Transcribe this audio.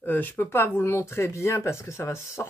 Je peux pas vous le montrer bien parce que ça va sortir.